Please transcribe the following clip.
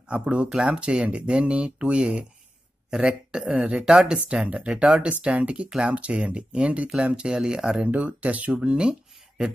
అప్పుడు క్లాంప్ చేయండి. దేన్ని? To a retort stand. Retort స్టాండ్కి clamp చేయండి. ఏంటి క్లాంప్ చేయాలి? ఆ రెండు టెస్ట్ ట్యూబ్ని.